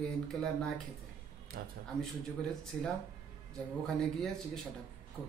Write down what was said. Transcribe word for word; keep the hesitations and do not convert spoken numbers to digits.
Pain killer না খেতে। আচ্ছা। আমি সহ্য করেছিলাম যে ওখানে গিয়ে চিকিৎসাটা করব।